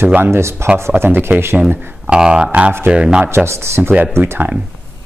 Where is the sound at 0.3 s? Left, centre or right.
Right.